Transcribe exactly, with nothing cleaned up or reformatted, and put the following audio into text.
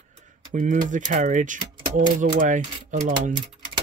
We move the carriage all the way along.